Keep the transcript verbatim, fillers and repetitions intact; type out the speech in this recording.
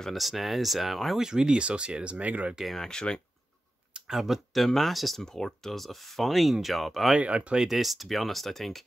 And the S N E S. Uh, I always really associate it as a Mega Drive game, actually. Uh, but the Master System port does a fine job. I, I played this, to be honest, I think.